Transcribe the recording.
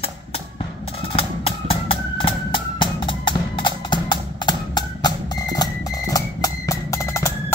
(no speech)